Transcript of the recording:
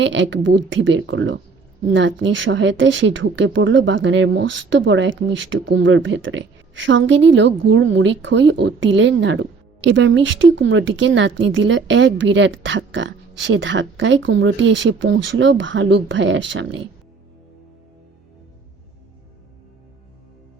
এক বুদ্ধি বের করলো। নাতনির সহায়তায় সে ঢুকে পড়ল বাগানের মস্ত বড় এক মিষ্টি কুমড়োর ভেতরে। সঙ্গে নিল গুড়, মুড়ি, খই ও তিলের নাড়ু। এবার মিষ্টি কুমড়োটিকে নাতনি দিল এক বিরাট ধাক্কা। সে ধাক্কায় কুমড়োটি এসে পৌঁছল ভালুক ভাইয়ার সামনে।